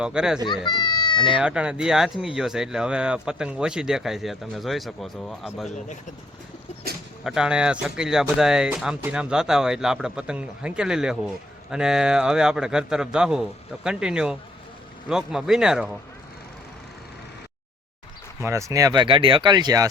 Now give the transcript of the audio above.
કરે છે અને અટાણે દી હાથમી ગયો છે, એટલે હવે પતંગ ઓછી દેખાય છે. તમે જોઈ શકો છો આ બાજુ અટાણે સકલિયા બધા આમથી આમ જતા હોય, એટલે આપણે પતંગ હંકેલી લેવું અને હવે આપણે ઘર તરફ જાહું. તો કન્ટિન્યુ લોકમાં બન્યા રહો. મારા સ્નેહભાઈ ગાડી હકાલ છે આ.